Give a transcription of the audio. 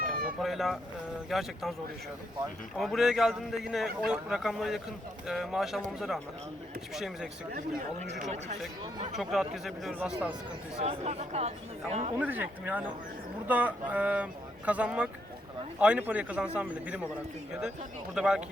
Yani o parayla gerçekten zor yaşıyorum. Ama buraya geldiğimde yine o rakamlara yakın maaş almamıza rağmen hiçbir şeyimiz eksik değil. Yani alım gücü çok yüksek. Çok rahat gezebiliyoruz. Asla sıkıntı hissetmiyoruz. Ya onu diyecektim yani burada kazanmak, aynı parayı kazansam bile birim olarak Türkiye'de burada belki